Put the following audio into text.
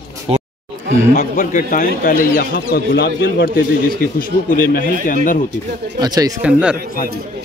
अकबर के टाइम पहले यहाँ पर गुलाब जल भरते थे, जिसकी खुशबू पूरे महल के अंदर होती थी। अच्छा, इसके अंदर? हाँ जी।